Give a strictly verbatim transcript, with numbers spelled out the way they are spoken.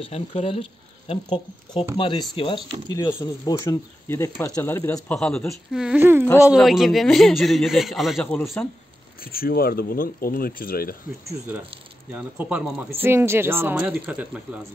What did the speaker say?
Hem körelir hem kopma riski var. Biliyorsunuz Bosch'un yedek parçaları biraz pahalıdır. Kaç lira bunun Volvo gibi mi? Zinciri yedek alacak olursan? Küçüğü vardı bunun. Onun üç yüz liraydı. üç yüz lira. Yani koparmamak için Zinciri yağlamaya dikkat etmek lazım.